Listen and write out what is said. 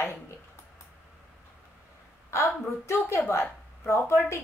चाहेंगे। अब मृत्यु के बाद प्रॉपर्टी।